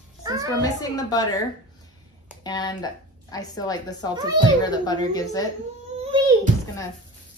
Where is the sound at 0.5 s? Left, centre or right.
Centre.